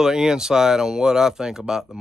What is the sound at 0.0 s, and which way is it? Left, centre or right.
Speech, centre.